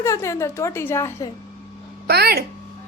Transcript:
અંદર ચોટી જાશે. પણ.